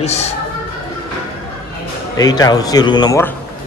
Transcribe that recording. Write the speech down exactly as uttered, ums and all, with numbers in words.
ଏଇଟା ହେଉଛି room number.